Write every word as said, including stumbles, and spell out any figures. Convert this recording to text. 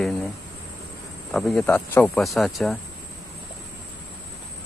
Ini. Tapi kita coba saja.